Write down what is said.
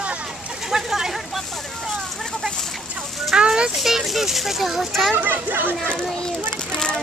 I want to take this for the hotel.